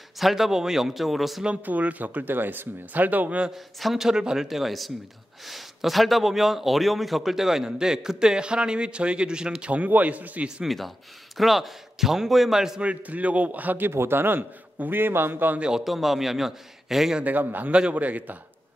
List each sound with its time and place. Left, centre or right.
0.2 s a man's voice: centre
1.6 s speech: right
3.5 s a man's voice: centre
4.2 s a man's voice: centre
4.5 s a man's voice: centre; by 9.7 s right
9.7 s a man's voice: right
11.3 s a man's voice: centre
12.8 s a man's voice: right
13.8 s a man's voice: right
15.8 s a man's voice: centre
17.2 s speech: right
17.6 s a man's voice: right
17.9 s a man's voice: right